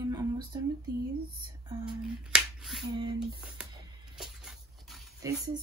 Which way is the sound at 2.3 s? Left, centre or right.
Centre.